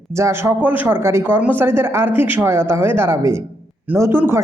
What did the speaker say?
যা সকল সরকারি কর্মচারীদের আর্থিক সহায়তা হয়ে দাঁড়াবে। নতুন।